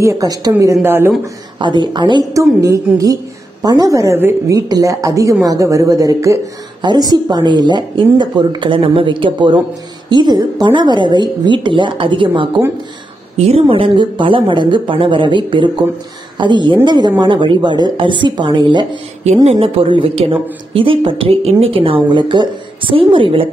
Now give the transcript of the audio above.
கஷ்டம் இருந்தாலும் அதை அனைத்தும் நீங்கி பணவரவு வீட்டுல அதிகமாக வருவதற்கு அரிசி பானையில இந்த பொருட்களை நம்ம வைக்க போறோம். இது பணவரவை வீட்டுல அதிகமாக்கும், இரு மடங்கு பல மடங்கு பணவரவை பெருக்கும். அது எந்த விதமான வழிபாடு, அரிசி பானையில என்னென்ன பொருள் வைக்கணும், இதை பற்றி இன்னைக்கு நான் உங்களுக்கு செய்முறை விளக்கம்.